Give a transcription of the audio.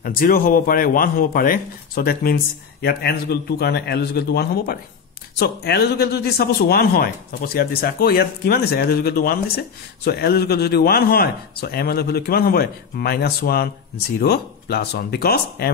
Zero' হ'ব পাৰে, one হ'ব পাৰে। চ' that means ইয়াত N is equal to কাৰণে L is equal to one হ'ব পাৰে। চ' L is equal যদি ছাপ'জ ওৱান হয়, ছাপ'জ ইয়াত দিছে, আকৌ ইয়াত কিমান দিছে? L is equal to one দিছে। চ' L is equal যদি ওৱান হয়, চ' এম এলৰ ভেলু কিমান হ'ব? -1, 0, +1, because M.